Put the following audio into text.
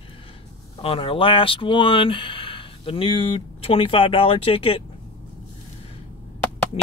On our last one, the new $25 ticket.